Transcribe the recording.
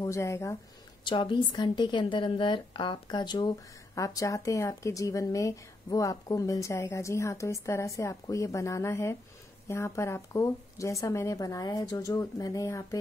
हो जाएगा। 24 घंटे के अंदर अंदर आपका जो आप चाहते हैं आपके जीवन में वो आपको मिल जाएगा। जी हाँ, तो इस तरह से आपको ये बनाना है। यहाँ पर आपको जैसा मैंने बनाया है, जो जो मैंने यहाँ पे।